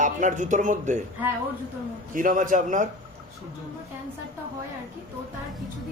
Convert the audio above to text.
আপনার জুতোর মধ্যে? হ্যাঁ, ওর জুতোর মধ্যে। কি নাম আছে আপনার? আমার ক্যান্সারটা হয় আর কি, তো তার কিছুদিন।